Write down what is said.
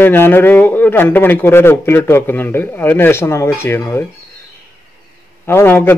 ഞാനൊരു 2 മണിക്കൂർ വരെ ഉപ്പിലിട്ട് വെക്കുന്നുണ്ട്. അതിനുശേഷം നമുക്ക് ചെയ്യുന്നത്, അപ്പോൾ നമുക്ക്.